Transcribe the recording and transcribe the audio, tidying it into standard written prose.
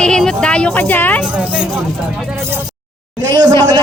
Mo't dayo ka dyan. Ngayon sa mga.